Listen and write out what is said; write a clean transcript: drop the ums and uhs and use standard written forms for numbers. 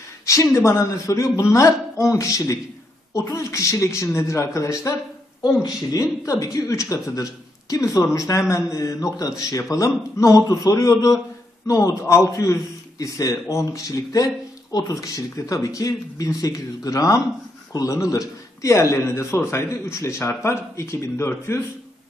Şimdi bana ne soruyor? Bunlar 10 kişilik. 30 kişilik için nedir arkadaşlar? 10 kişiliğin tabii ki 3 katıdır. Kimi sormuştu? Hemen nokta atışı yapalım. Nohutu soruyordu. Nohut 600 ise 10 kişilikte, 30 kişilikte tabii ki 1800 gram kullanılır. Diğerlerine de sorsaydı 3 ile çarpar 2400.